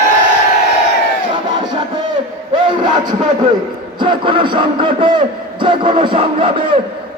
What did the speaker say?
সবার সাথে এই রাজপথে যে কোনো সংকটে, যে কোনো সংগ্রামে।